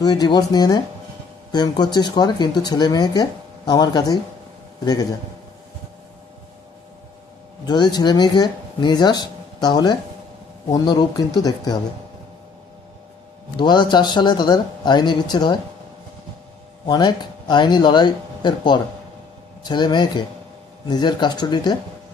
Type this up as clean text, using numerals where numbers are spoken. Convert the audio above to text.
তুই ডিভোর্স নিয়ে নে, প্রেম করছিস কর, কিন্তু ছেলে মেয়েকে আমার কাছেই রেখে যা। যদি ছেলে মেয়েকে নিয়ে যাস তাহলে অন্য রূপ কিন্তু দেখতে হবে। 2004 সালে তাদের আইনি বিচ্ছেদ হয়। অনেক আইনি লড়াইয়ের পর ছেলে মেয়েকে নিজের কাস্টডিতে।